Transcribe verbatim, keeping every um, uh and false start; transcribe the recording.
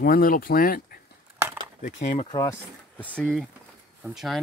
One little plant that came across the sea from China.